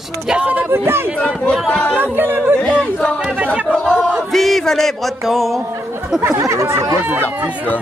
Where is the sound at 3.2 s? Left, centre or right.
Right.